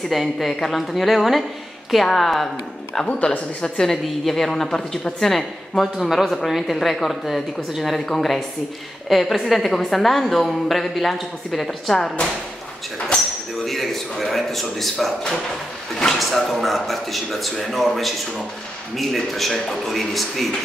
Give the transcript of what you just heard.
Presidente Carlo Antonio Leone, che ha avuto la soddisfazione di avere una partecipazione molto numerosa, probabilmente il record di questo genere di congressi. Presidente, come sta andando? Un breve bilancio possibile tracciarlo? Certamente, devo dire che sono veramente soddisfatto perché c'è stata una partecipazione enorme, ci sono 1300 torini iscritti.